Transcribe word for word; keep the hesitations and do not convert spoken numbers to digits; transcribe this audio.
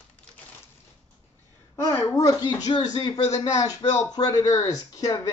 All right, rookie jersey for the Nashville Predators, Kevin.